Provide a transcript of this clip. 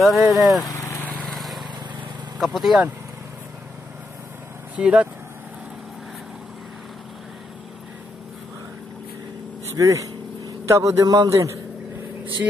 Here in Kaputian. See that? It's very top of the mountain. See.